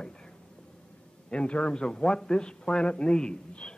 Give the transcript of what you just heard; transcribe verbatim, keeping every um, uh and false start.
In terms of what this planet needs.